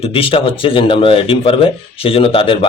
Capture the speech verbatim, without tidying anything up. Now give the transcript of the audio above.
একটু ডিস্টার্ব হচ্ছে যে আমরা ডিম পারবে, সেজন্য তাদের।